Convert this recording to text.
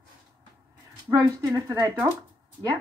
Roast dinner for their dog. Yeah.